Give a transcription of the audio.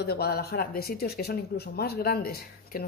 De Guadalajara, de sitios que son incluso más grandes que